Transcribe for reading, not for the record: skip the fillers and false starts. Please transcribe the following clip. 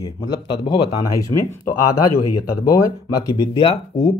मतलब तद्भव बताना है इसमें, तो आधा जो है ये तद्भव है, बाकी विद्या, कूप,